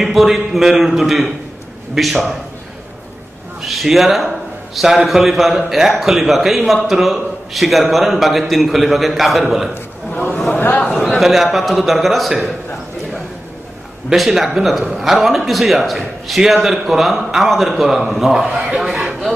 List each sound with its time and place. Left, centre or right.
0.0 s a man's voice: centre
3.6 s a man's voice: centre
10.5 s a sound: left
11.1 s a man's voice: centre
14.1 s a man's voice: centre